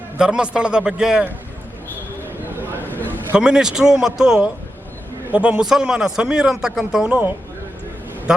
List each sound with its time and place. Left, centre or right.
0.2 s a man's voice: centre
2.8 s a sound: left
3.3 s a man's voice: centre